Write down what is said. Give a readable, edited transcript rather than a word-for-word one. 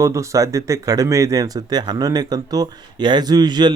ಸಾಧ್ಯತೆ ಕಡಿಮೆ ಇದೆ ಅನಿಸುತ್ತೆ. 11ನೇ ಕಂತು ಆ್ಯಸ್ ಯೂಶುವಲ್.